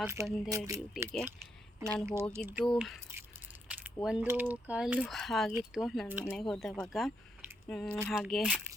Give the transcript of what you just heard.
ಬಂದೆ ಡ್ಯೂಟಿಗೆ. ನಾನು ಹೋಗಿದ್ದು 1:15 ಆಗಿತ್ತು ನಾನು ಮನೆಗೆ ಹೋದವಾಗ. ಹಾಗೆ.